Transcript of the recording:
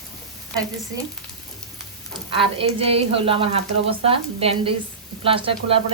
খাইতেছি। আর এই যে এই হলো আমার হাতের অবস্থা, ব্যান্ডেজ প্লাস্টার খোলার পরে।